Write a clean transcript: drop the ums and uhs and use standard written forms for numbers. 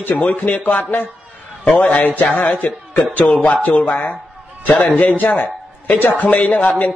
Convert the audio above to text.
ជាមួយគ្នាគាត់ណា អូយឯងចាស់ហើយ ចិត្តគិតចូលវត្តចូលវា ច្រើនតែនិយាយអញ្ចឹង។ ហើយចុះក្មេងហ្នឹងអត់មាន។